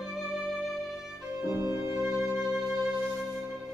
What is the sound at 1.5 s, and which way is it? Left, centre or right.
Music, right.